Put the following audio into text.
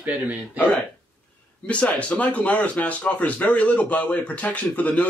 Better, man. All right. Besides, the Michael Myers mask offers very little by way of protection for the nose.